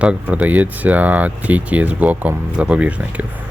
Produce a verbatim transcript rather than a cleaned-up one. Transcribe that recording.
Так, продається тільки з блоком запобіжників.